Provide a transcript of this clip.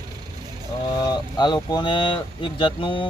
આ લોકોને એક જાતનું.